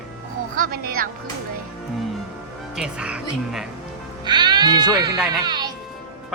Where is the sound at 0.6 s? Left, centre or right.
Right.